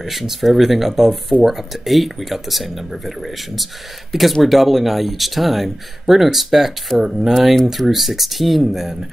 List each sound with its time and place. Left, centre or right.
0.0 s speech: centre